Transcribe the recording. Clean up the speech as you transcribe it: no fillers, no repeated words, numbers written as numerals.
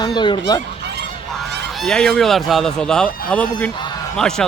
Doyurdular. Yayılıyorlar sağda solda. Hava bugün maşallah.